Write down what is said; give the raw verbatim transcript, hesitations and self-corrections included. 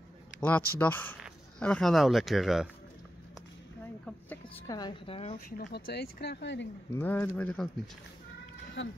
Laatste dag. En we gaan nou lekker... Uh... Ja, je kan tickets krijgen daar. Of je nog wat te eten krijgt, weet ik niet. Nee, dat weet ik ook niet. We gaan.